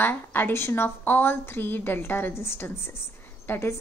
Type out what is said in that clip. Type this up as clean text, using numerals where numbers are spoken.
Addition of all three delta resistances, that is.